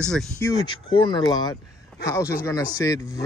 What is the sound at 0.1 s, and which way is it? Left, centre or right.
Speech, centre.